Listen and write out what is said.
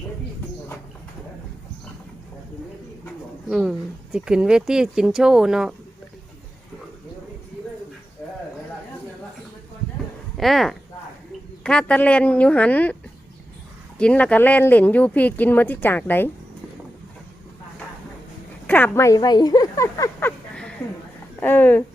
สิขึ้นเวทีกินโชว์เนาะ เออ ข้าตะแลนอยู่หัน กินแล้วก็แล่นเล่นอยู่พี่กินหมดที่จากใด ขาบใหม่ไว้ เออ